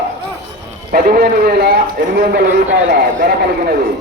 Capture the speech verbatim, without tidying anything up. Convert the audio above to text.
పదిహేను వేల ఎనిమిది వందల రూపాయల ధర పలికినది.